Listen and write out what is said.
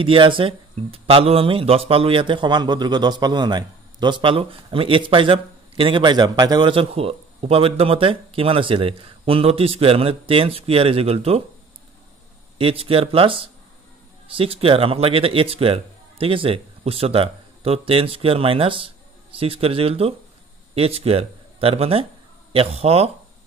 দিয়া আছে? পালোঁ আমি 10 পালোঁ। ইয়াতে সমান দৈৰ্ঘ্য 10 পালোঁ নে নাই? 10 পালোঁ। আমি এইচ পাই যাম। কেনেকৈ পাই যাম? পাইথাগোৰাছৰ উপপাদ্য মতে কিমান আছিলে? উন্নতি স্কুৱেৰ মানে 10 square is equal to 8 square plus 6 square। আমাক লাগে এতিয়া এইচ স্কুৱেৰ, ঠিক আছে, উচ্চতা। তো 10 square minus 6 square is equal to 8 square। তাৰ মানে 100।